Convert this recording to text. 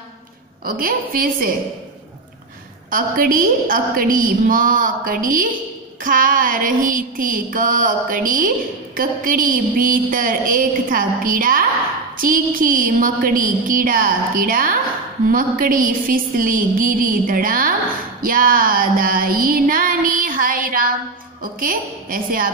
Okay, फिर से। अकड़ी अकड़ी मकड़ी खा रही थी ककड़ी, ककड़ी भीतर एक था कीड़ा, चीखी मकड़ी कीड़ा कीड़ा, मकड़ी फिसली गिरी धड़ाम, याद आई नानी हाय राम। ओके, ऐसे आप।